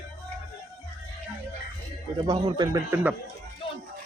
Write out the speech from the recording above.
แต่ว่ามันเป็นแบบ